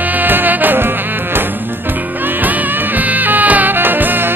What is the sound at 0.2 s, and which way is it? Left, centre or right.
Music, right.